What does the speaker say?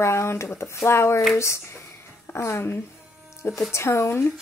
Around with the flowers, with the tone.